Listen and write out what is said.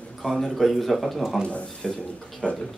カーネルかユーザーかというのを判断せずに書き換えてると。